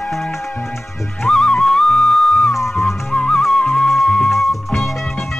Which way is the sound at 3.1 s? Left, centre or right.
Centre.